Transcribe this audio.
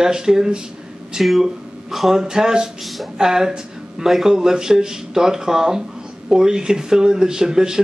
Suggestions to contests@michaellifshes.com, or you can fill in the submission